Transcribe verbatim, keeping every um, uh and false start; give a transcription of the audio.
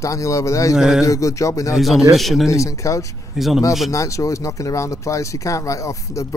Daniel over there, he's Yeah. going to do a good job. We know He's on a mission, Daniel's a isn't he? decent coach. Melbourne He's on a mission. Knights are always knocking around the place. You can't write off the.